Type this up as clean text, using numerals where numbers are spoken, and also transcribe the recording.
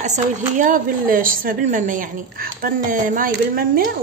أسوي هي شو اسمه بالممه، يعني أحط ماي بالممه.